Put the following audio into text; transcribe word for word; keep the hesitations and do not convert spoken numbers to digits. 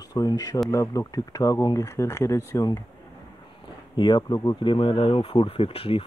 तो इंशाअल्लाह आप लोग ठीक ठाक होंगे, खैर खैरियत से होंगे। ये आप लोगों के लिए मैं लाया हूँ फूड फैक्ट्री।